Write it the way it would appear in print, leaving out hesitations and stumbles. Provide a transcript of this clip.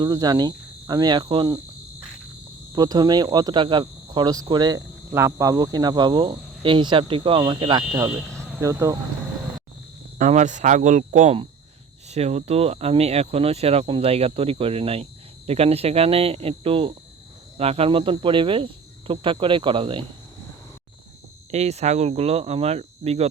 জানি আমি এখন প্রথমেই অত টাকা খরচ করে লাভ পাবো কি না পাবো, এই হিসাবটিকেও আমাকে রাখতে হবে। যেহেতু আমার ছাগল কম, সেহেতু আমি এখনও সেরকম জায়গা তৈরি করি নাই। যেখানে সেখানে একটু রাখার মতন পরিবেশ টুকটাক করে করা যায়। এই ছাগলগুলো আমার বিগত।